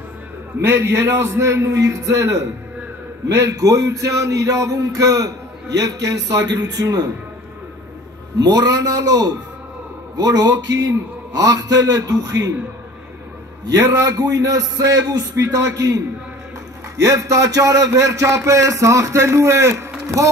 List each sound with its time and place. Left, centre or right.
0.6 s a man's voice: right
8.4 s a man's voice: right
13.7 s a man's voice: right